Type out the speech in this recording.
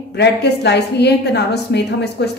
Bread के slice लिए, किनारों समेत हम इसको।